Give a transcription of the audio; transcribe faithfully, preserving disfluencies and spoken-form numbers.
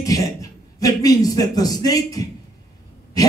Head. That means that the snake.